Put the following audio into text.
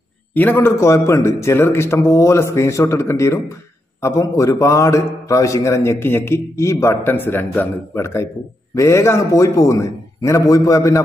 ഇതിനെ കൊണ്ടൊരു കുഴപ്പമുണ്ട്, ചിലർക്ക് ഇഷ്ടം പോലെ സ്ക്രീൻഷോട്ട് എടുക്കേണ്ടി വരും. അപ്പം ഒരുപാട് പ്രാവശ്യം ഇങ്ങനെ ഞെക്കി ഞെക്കി ഈ ബട്ടൺസ് രണ്ടും അങ്ങ് വടക്കായി പോകും, വേഗം അങ്ങ് പോയി പോകുന്നു. ഇങ്ങനെ പോയി പോയാൽ പിന്നെ.